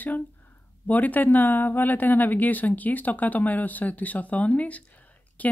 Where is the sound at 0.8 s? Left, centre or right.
Left.